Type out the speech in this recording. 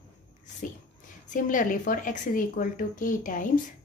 c. Similarly, for x is equal to k times